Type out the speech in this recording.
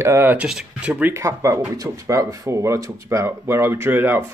Just to recap about what we talked about before, what I talked about, where I drew it out.